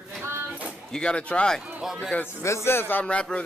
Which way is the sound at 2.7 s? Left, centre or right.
Left.